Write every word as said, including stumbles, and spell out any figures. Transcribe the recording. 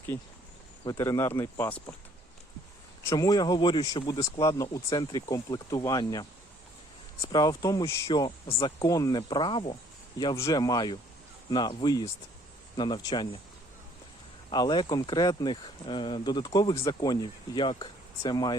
Ветеринарний паспорт. Чому я говорю, що буде складно у центрі комплектування? Справа в тому, що законне право я вже маю на виїзд на навчання, але конкретних е, додаткових законів, як це має.